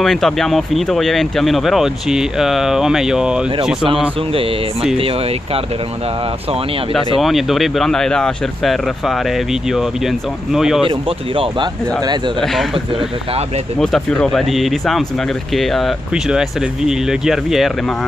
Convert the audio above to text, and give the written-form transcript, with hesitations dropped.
Momento abbiamo finito con gli eventi almeno per oggi, o meglio ci sono Samsung e sì, Matteo e Riccardo erano da Sony a vedere da Sony e dovrebbero andare da Acer per fare video hands on. Noi a vedere un botto di roba, esatto. 03, 03 Compact, 03 tablet, molta più roba di Samsung, anche perché qui ci doveva essere il Gear VR, ma